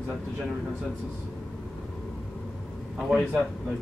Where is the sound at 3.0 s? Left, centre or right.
Centre.